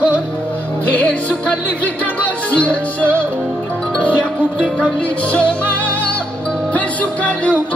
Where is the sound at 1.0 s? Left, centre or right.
Centre.